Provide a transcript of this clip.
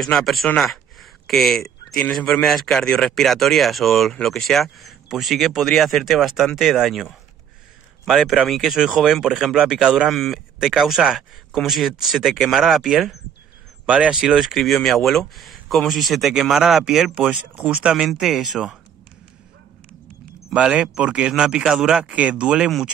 Es una persona que tienes enfermedades cardiorrespiratorias o lo que sea, pues sí que podría hacerte bastante daño, ¿vale? Pero a mí que soy joven, por ejemplo, la picadura te causa como si se te quemara la piel, ¿vale? Así lo describió mi abuelo, como si se te quemara la piel, pues justamente eso, ¿vale? Porque es una picadura que duele muchísimo.